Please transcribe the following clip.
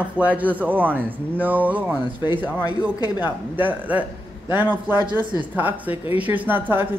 Dinoflagellates all on his nose, all on his face. Are you okay about that? That dinoflagellates is toxic. Are you sure it's not toxic?